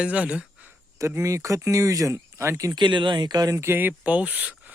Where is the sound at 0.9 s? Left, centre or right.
Right.